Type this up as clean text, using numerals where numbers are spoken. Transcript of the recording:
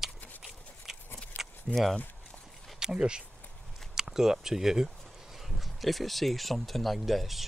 Yeah, I'll just go up to you. If you see something like this,